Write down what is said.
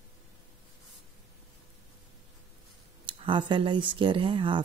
Half L I square है, half.